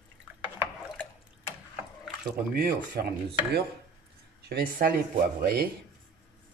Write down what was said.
Je remue au fur et à mesure. Je vais saler, poivrer.